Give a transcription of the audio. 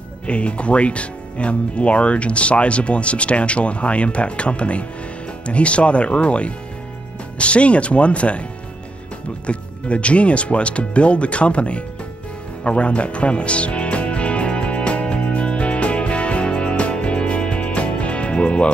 A great and large and sizable and substantial and high impact company. And he saw that early. Seeing it's one thing, but the genius was to build the company around that premise.